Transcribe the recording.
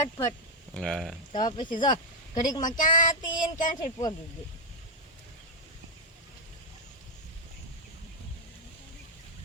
ફટફટ. હા. તો પછી જો ઘડીકમાં ક્યાંથી ને ક્યાંથી પોગી ગઈ.